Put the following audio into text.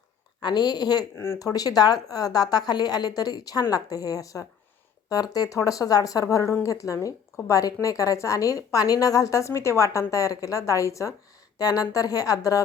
आणि हे थोडीशी डाळ दाताखाली आली तरी छान लागते हे असं. तर ते थोडंसं जाडसर भरडून घेतलं मी, खूप बारीक नाही करायचं. आणि पाणी न घालताच मी ते वाटण तयार केलं डाळीचं. त्यानंतर हे अद्रक.